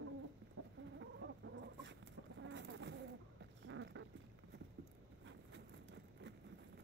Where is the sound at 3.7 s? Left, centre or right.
Right.